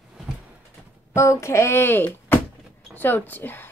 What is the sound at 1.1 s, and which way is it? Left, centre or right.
Speech, left.